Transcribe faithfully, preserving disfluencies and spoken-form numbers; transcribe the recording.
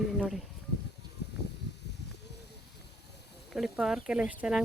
ನೋಡಿ ನೋಡಿ, ಪಾರ್ಕ್ ಎಲ್ಲ ಎಷ್ಟು ಚೆನ್ನಾಗಿ.